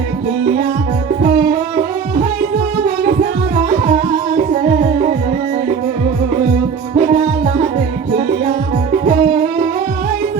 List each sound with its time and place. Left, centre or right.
2.8 s music: right
4.6 s music: right
6.9 s music: right
8.9 s music: right